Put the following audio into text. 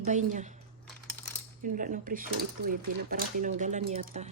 Niya. Yun, wala ng presyo ito eh. Parang tinanggalan yata.